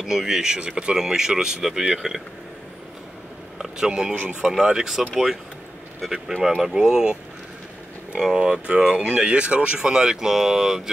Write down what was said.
Одну вещь, за которой мы еще раз сюда приехали. Артему нужен фонарик с собой, я так понимаю, на голову. Вот. У меня есть хороший фонарик, но